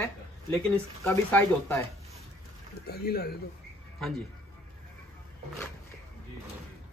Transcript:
लेकिन इसका भी साइज होता है। हाँ जी।